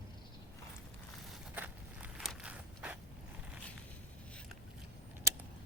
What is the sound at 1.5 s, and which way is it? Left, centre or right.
Walk, centre.